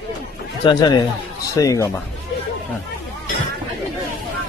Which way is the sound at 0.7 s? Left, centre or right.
Centre.